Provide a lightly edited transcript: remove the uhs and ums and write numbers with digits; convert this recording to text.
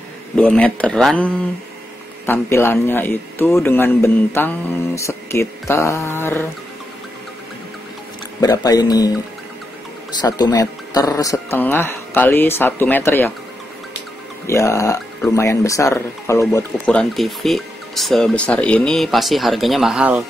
2 meteran tampilannya itu dengan bentang sekitar berapa ini? 1,5 meter kali 1 meter ya. Ya lumayan besar kalau buat ukuran TV sebesar ini pasti harganya mahal.